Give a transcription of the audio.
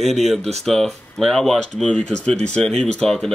Any of the stuff. Like, I watched the movie because 50 Cent, he was talking.